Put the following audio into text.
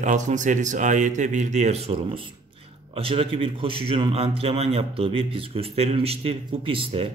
Altın serisi AYT bir diğer sorumuz. Aşağıdaki bir koşucunun antrenman yaptığı bir pist gösterilmiştir. Bu pistte